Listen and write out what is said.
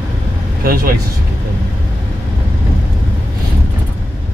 변수가 있을 수 있기 때문에.